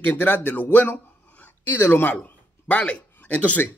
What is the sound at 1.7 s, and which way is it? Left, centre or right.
Speech, left.